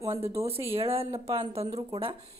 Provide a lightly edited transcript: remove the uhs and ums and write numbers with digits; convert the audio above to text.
ಒಂದು ದೋಸೆ ಏಳಲ್ಲಪ್ಪ ಅಂತಂದರೂ ಕೂಡ.